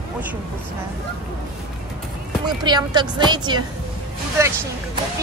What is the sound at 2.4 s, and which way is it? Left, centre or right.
Speech, centre.